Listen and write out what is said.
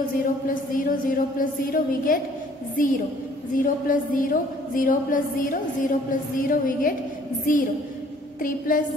0 plus 0, 0 plus 0, we get 0. 0 plus 0, 0 plus 0, 0 plus 0, we get 0. 3 plus